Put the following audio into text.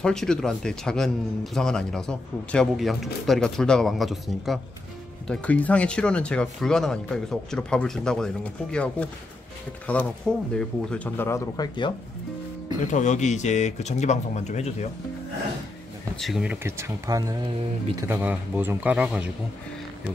설치류들한테 작은 부상은 아니라서, 제가 보기 양쪽 두 다리가 둘 다가 망가졌으니까 일단 그 이상의 치료는 제가 불가능하니까 여기서 억지로 밥을 준다거나 이런 건 포기하고 이렇게 닫아놓고 내일 보호소에 전달을 하도록 할게요. 그렇죠. 여기 이제 그 전기방송만 좀 해주세요. 지금 이렇게 장판을 밑에다가 뭐 좀 깔아가지고.